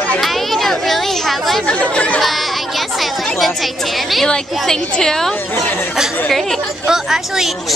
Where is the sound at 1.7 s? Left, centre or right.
Left.